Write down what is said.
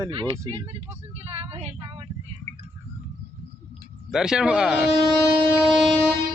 भोसडी. दर्शन बा.